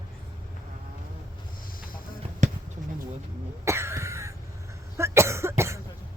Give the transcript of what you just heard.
정문 뭐야?